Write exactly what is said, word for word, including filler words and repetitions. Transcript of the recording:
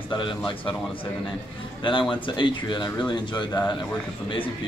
That I didn't like, so I don't want to say the name. Then I went to Atria, and I really enjoyed that, and I worked with amazing people.